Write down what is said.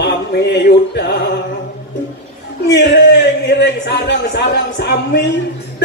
Pamiyuda. Ngiring, ngiring sareng-sareng sami.